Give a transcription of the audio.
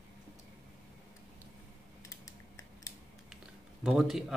बहुत ही।